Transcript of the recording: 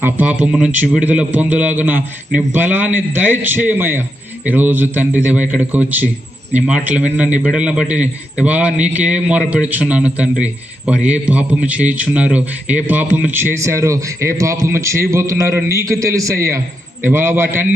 ఆ పాపము నుంచి విడుదల పొందులాగున నీ బలాన్ని దయచేయమయ్యా. ఈరోజు తండ్రి దేవా ఇక్కడికి వచ్చి నీ మాటలు విన్న నీ బిడ్డలను బట్టి దేవా నీకే మొరపెడుచున్నాను తండ్రి. వారు ఏ పాపము చేయుచున్నారో, ఏ పాపము చేశారో, ఏ పాపము చేయబోతున్నారో నీకు తెలుసయ్యా. దేవా వాటన్ని.